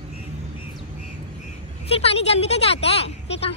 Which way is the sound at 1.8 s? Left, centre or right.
Left.